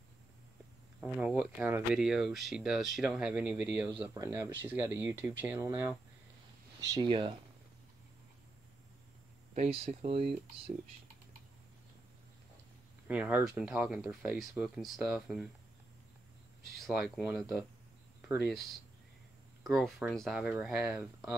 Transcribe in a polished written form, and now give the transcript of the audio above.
I don't know what kind of video she does. She don't have any videos up right now, but she's got a YouTube channel now. She, basically, let's see what she, me and her's been talking through Facebook and stuff, and she's like one of the prettiest girlfriends that I've ever had.